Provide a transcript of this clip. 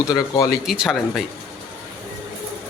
কবুতরের কোয়ালিটি ছাড়েন ভাই।